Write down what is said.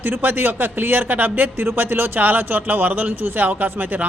తిరుపతి యొక్క clear cut update. తిరుపతిలో చాలా చోట్ల వరదలను చూసే అవకాశం అయితే.